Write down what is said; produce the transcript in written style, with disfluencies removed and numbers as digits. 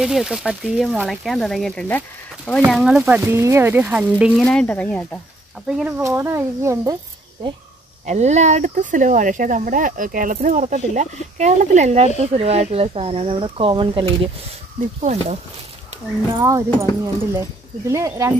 ചെടിയൊക്കെ പതിയെ മുളയ്ക്കാൻ തുടങ്ങിയിട്ടുണ്ട്. അപ്പോൾ ഞങ്ങൾ പതിയെ ഒരു ഹണ്ടിങ്ങിനായിട്ട് ഇറങ്ങി കേട്ടോ. അപ്പോൾ ഇങ്ങനെ പോകുന്ന വഴിക്കുണ്ട് എല്ലായിടത്തും സുലഭമാണ്. പക്ഷേ നമ്മുടെ കേരളത്തിന് പുറത്തോട്ടില്ല, കേരളത്തിൽ എല്ലായിടത്തും സുലഭമായിട്ടുള്ള സാധനമാണ് നമ്മുടെ കോമൺ കലേഡിയം. ഇതിപ്പോൾ ഉണ്ടോ എന്താ ഒരു ഭംഗിയുണ്ടല്ലേ. ഇതിൽ രണ്ട്.